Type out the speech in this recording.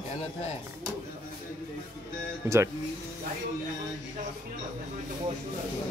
যাক।